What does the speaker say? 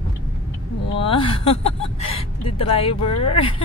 Wow. The driver.